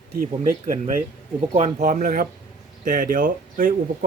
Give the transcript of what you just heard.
ที่ผมได้เกริ่นไว้อุปกรณ์พร้อมแล้วครับ แต่เดี๋ยวเฮ้ยอุปกรณ์